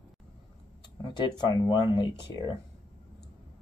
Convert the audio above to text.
I did find one leak here.